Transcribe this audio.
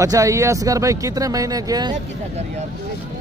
अच्छा, ये असगर भाई कितने महीने के हैं?